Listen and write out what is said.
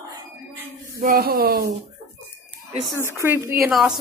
Bro, this is creepy and awesome.